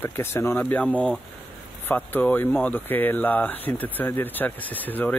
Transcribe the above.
Perché se non abbiamo fatto in modo che l'intenzione di ricerca si sia esaurita.